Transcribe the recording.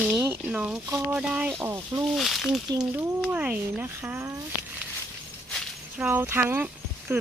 นี้น้องก็ได้ออกลูกจริงๆด้วยนะคะ เราทั้งตื่น